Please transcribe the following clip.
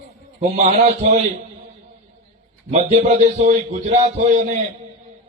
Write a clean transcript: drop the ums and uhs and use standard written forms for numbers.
હું મહારાષ્ટ્ર હોય, મધ્યપ્રદેશ હોય, ગુજરાત હોય અને